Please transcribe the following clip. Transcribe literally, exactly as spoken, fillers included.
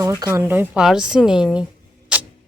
আমার কাণ্ড, আমি পার্সই নেইনি।